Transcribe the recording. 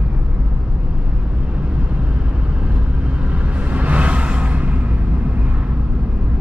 (no speech)